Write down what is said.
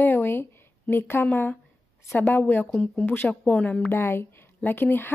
Wewe ni kama sababu ya kumkumbusha kuwa unamdai, lakini.